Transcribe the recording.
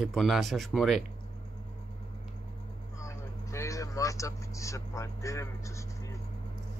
Ponašaš, more. Абе, те, мата, ти се патере ми се спи.